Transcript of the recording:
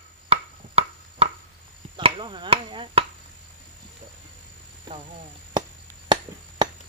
Tỏi luôn hả? Tỏi.